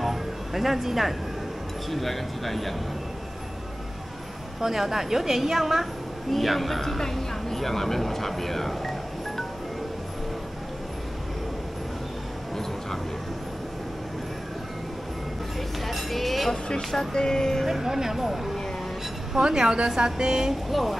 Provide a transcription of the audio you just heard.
很像鸡蛋。吃起来跟鸡蛋一样。鸵鸟蛋有点一样吗？一样啊。跟鸡蛋一样。一样啊，没什么差别啊。没什么差别。 Ostrich satay。鸵鸟肉啊。鸵鸟的沙爹。肉啊。